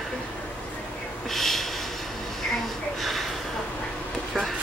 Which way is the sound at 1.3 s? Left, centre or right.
Centre.